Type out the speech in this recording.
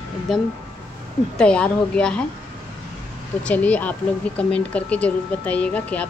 एकदम तैयार हो गया है। तो चलिए आप लोग भी कमेंट करके ज़रूर बताइएगा कि आप।